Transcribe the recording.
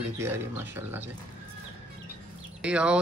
प्यारी है माशाल्लाह से। आओ।